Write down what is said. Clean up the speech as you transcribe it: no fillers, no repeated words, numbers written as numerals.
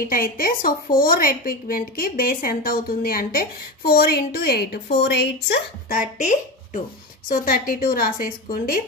8 అయితే so 4 red పిగ్మెంట్కి base ఎంత అవుతుంది అంటే 4 into 8, 4 8s 32. So 32 రాసేసుకోండి.